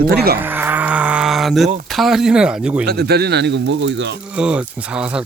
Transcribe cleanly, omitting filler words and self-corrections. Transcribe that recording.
느타리가? 와, 느타리는 아니고, 형님. 느타리는 아니고 뭐고 이거. 좀 살살.